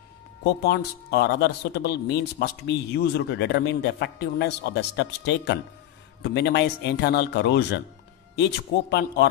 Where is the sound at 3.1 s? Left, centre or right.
Left.